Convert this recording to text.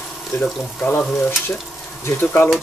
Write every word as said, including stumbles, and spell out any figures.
এরকম কালার হয়ে আসছে। যেহেতু কালো।